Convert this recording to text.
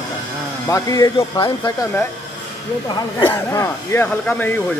बाकी ये जो फ्राइम आइटम है ये तो हल्का है ना? हाँ, ये हल्का में ही हो।